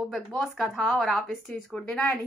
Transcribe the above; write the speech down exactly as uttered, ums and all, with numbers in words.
Big boss का था और आप इस चीज को डिनाई नहीं।